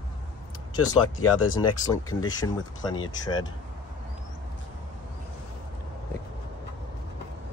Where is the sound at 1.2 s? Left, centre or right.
Left.